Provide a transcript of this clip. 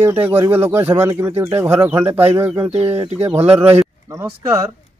ଗୋଟେ ଗରିବ ଲୋକ, ସେମାନେ କେମିତି ଗୋଟେ ଘର ଖଣ୍ଡେ ପାଇବେ, କେମିତି ଟିକେ ଭଲରେ ରହିବେ। ନମସ୍କାର।